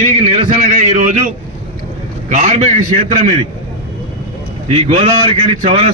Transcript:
దీనికి నిరసనగా ఈరోజు కార్మిక క్షేత్రం ఇది. ఈ గోదావరిఖని చౌరస్తా.